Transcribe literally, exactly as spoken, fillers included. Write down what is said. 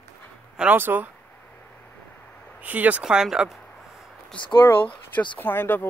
And also, he just climbed up, the squirrel just climbed up a